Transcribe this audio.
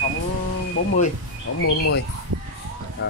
Ống 40, ống 40.